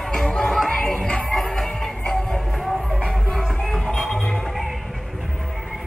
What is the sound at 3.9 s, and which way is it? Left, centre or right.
Music, left.